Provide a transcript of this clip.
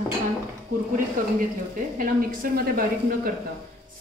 छान कुरकुरीत करून घेतले होते. ह्याला मिक्सरमध्ये बारीक न करता.